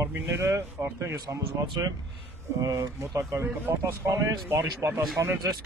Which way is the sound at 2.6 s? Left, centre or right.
Right.